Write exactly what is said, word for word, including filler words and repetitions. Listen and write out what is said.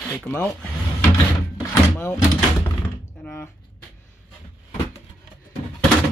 Take them out. Come out. Ta-da.